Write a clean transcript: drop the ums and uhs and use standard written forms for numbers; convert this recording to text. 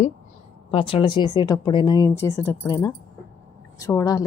పచ్చళ్ళు చేసేటప్పుడైనా ఏం చేసేటప్పుడైనా చూడాలి.